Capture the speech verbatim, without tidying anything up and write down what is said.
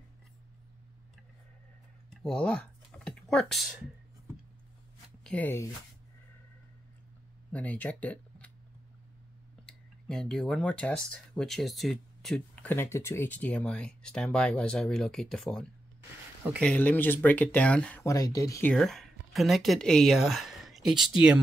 Voila, it works. Okay, I'm gonna eject it. I'm gonna do one more test, which is to, to connect it to H D M I. Stand by as I relocate the phone. Okay, let me just break it down what I did here. Connected a uh, H D M